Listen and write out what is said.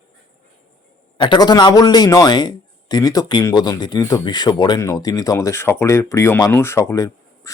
একটা কথা না বললেই নয়, তিনি তো কিংবদন্তি, তিনি তো বিশ্ববরেণ্য, তিনি তো আমাদের সকলের প্রিয় মানুষ, সকলের।